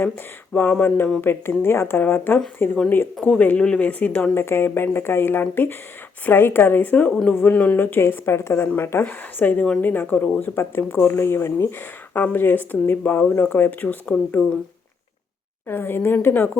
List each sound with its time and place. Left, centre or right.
0.5 s speech: left
3.2 s speech: centre
4.4 s speech: left
10.4 s speech: left
15.6 s speech: left